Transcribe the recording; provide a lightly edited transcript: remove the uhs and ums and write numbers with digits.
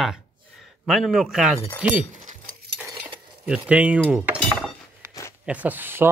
Mas no meu caso aqui, eu tenho essa